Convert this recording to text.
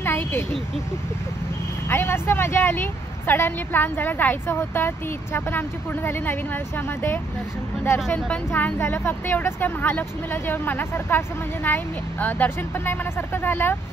नाही केली. आणि मस्त मजा आली. सडनली प्लॅन झाला, जायचं होतं, ती इच्छा पण आमची पूर्ण झाली नवीन वर्षामध्ये. दर्शन पण छान झालं. फक्त एवढंच काय महालक्ष्मीला जेव्हा मनासारखं असं म्हणजे नाही, दर्शन पण नाही मनासारखं झालं.